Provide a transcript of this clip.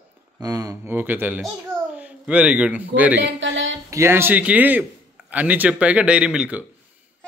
Okay తల్లి, very good very good. కియాన్షికి అన్నీ చెప్పాక డైరీ మిల్క్.